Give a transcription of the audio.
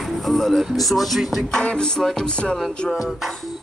I love that bitch. So I treat the game just like I'm selling drugs.